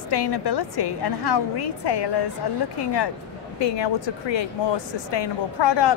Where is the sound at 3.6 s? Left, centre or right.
Left.